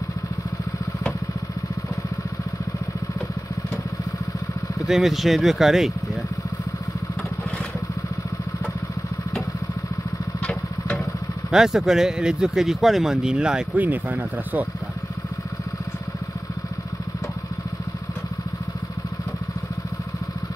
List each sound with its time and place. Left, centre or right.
4.8 s speech: centre
11.5 s speech: centre
13.7 s speech: right